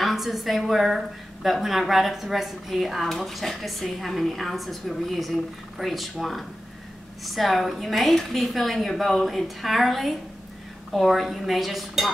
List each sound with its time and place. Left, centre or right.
0.0 s a woman's voice: centre